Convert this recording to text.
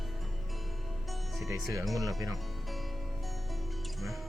สิได้เสือองุ่นแล้วพี่น้อง นะ